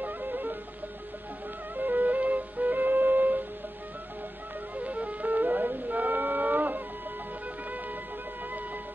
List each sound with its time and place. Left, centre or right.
0.0 s music: right
1.8 s music: right
4.7 s music: right